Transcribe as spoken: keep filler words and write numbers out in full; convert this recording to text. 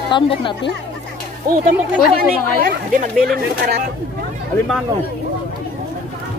Tambok na bi? Oh, tambok na Pwede ko mga Di magbilin mo karato. Alimango.